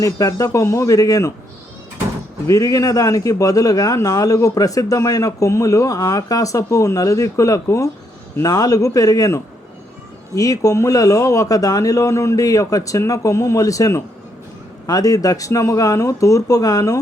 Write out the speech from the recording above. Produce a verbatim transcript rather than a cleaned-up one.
పెద్ద కొమ్ము విరిగెను. విరిగిన దానికి బదులుగా నాలుగు ప్రసిద్ధమైన కొమ్ములు ఆకాశపు నలుదిక్కులకు నాలుగు పెరిగెను. ఈ కొమ్ములలో ఒక దానిలో నుండి ఒక చిన్న కొమ్ము మొలిసెను. అది దక్షిణముగాను తూర్పుగాను.